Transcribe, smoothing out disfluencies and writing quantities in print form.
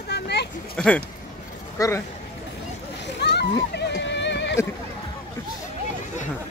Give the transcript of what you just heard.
Corre.